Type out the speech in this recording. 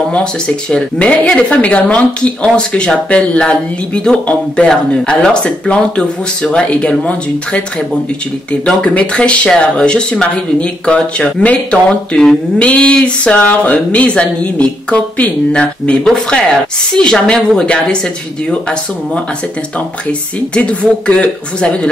Performance sexuelle. Mais il y a des femmes également qui ont ce que j'appelle la libido en berne. Alors cette plante vous sera également d'une très très bonne utilité. Donc mes très chers, je suis Marie-Denis Coach, mes tantes, mes soeurs, mes amis, mes copines, mes beaux-frères. Si jamais vous regardez cette vidéo à ce moment, à cet instant précis, dites-vous que vous avez de